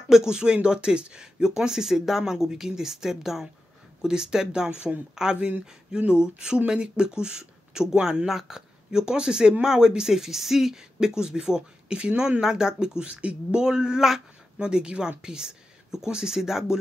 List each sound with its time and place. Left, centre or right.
0.1 s speech: centre
13.6 s speech: centre